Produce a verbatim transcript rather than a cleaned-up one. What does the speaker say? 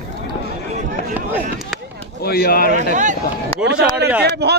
ओ यार बेटा good shot यार। बहुत।